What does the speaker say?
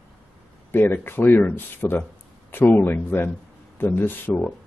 better clearance for the tooling than this sort.